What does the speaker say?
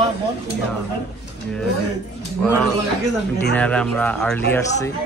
ডিনারে আমরা আর্লি আসছি।